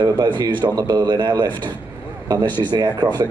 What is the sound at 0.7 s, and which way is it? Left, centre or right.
A man's voice, right.